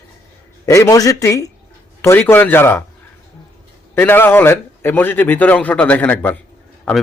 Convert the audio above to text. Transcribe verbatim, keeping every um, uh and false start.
এই মসজিদটি তৈরি করেন যারা, তেনারা হলেন, এই মসজিদটির ভিতরে অংশটা দেখেন একবার। আমি।